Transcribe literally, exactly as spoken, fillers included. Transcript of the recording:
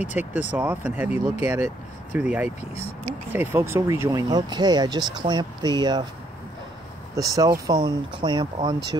Me take this off and have you look at it through the eyepiece. Okay. Okay, folks, we'll rejoin you. Okay, I just clamped the, uh, the cell phone clamp onto